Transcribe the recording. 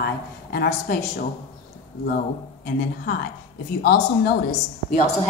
And our spatial low and then high. If you also notice, we also